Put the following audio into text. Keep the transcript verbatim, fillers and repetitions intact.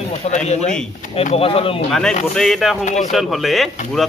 মছলা দিয়া যায়। এই বগা চাউলৰ মুড়ি। মানে গোটেইকেইটা সংমিশ্ৰণ হ'লে গুড়া।